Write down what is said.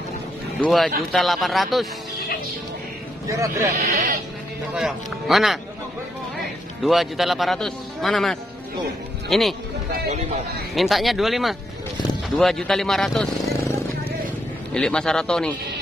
2.800.000. Mana? 2.800.000. Mana, Mas? Ini. Mintanya 25. 2.500.000. Milik Mas Aroto nih.